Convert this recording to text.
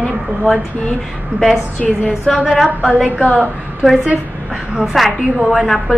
बहुत ही बेस्ट चीज़ है। सो अगर आप लाइक थोड़े से फैटी हो एंड आपको।